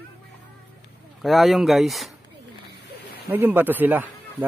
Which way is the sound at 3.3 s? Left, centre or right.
Centre.